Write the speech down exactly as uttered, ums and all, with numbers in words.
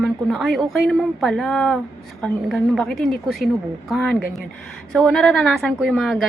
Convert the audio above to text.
Ko na, ay, okay naman pala. Sa kan- ganun, bakit hindi ko sinubukan, ganyan. So, nararanasan ko yung mga.